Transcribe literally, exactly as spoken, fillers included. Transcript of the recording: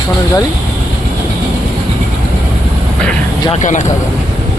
সনের গাড়ি, ঝাঁকানাকা গাড়ি।